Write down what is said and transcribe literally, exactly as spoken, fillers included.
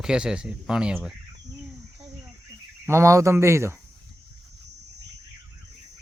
ખેંચે છે પાણી ભાઈ. મામા, આવો, તમે બેસી જાઓ.